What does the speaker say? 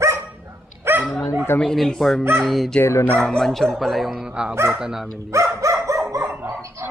Hindi naman kami in-inform ni Jello na mansion pala yung aabutan namin dito.